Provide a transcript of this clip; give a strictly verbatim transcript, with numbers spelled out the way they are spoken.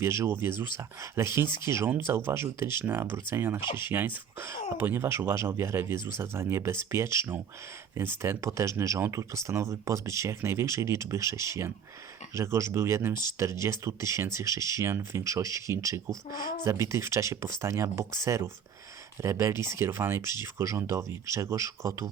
Wierzyło w Jezusa, ale chiński rząd zauważył te liczne nawrócenia na chrześcijaństwo, a ponieważ uważał wiarę w Jezusa za niebezpieczną, więc ten potężny rząd postanowił pozbyć się jak największej liczby chrześcijan. Grzegorz był jednym z czterdziestu tysięcy chrześcijan, w większości Chińczyków, zabitych w czasie powstania bokserów, rebelii skierowanej przeciwko rządowi. Grzegorz gotów.